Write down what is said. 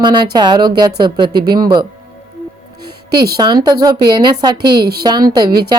मनाच्या आरोग्याचं प्रतिबिंब. ती शांत झोप येण्यासाठी शांत विचार.